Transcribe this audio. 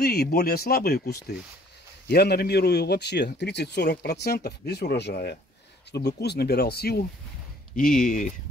И более слабые кусты я нормирую вообще 30-40% без урожая, чтобы куст набирал силу и